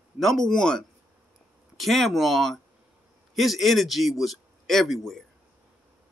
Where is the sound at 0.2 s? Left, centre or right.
Centre.